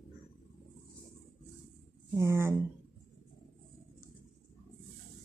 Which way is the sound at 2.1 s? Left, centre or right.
Centre.